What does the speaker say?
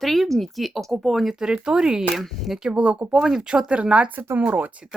Потрібні ті окуповані території, які були окуповані в 2014 році.